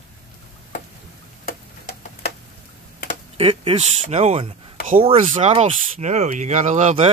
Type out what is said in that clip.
It is snowing. Horizontal snow. You gotta love that.